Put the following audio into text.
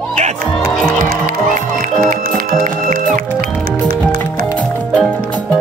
Yes!